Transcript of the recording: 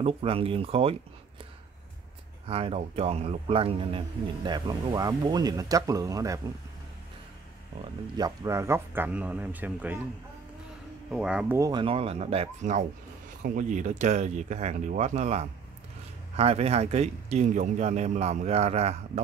Đúc răng nghiêng khối, hai đầu tròn lục lăng nha anh em, nhìn đẹp lắm. Cái quả búa nhìn nó chất lượng, nó đẹp lắm. Rồi nó dọc ra góc cạnh rồi anh em xem kỹ. Cái quả búa phải nói là nó đẹp ngầu, không có gì để chê gì cái hàng DeWalt nó làm. 2,2 kg chuyên dụng cho anh em làm gara.